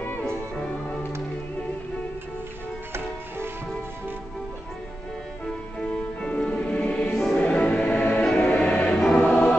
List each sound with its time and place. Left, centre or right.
2.9 s music: right
5.9 s music: centre
9.2 s choir: centre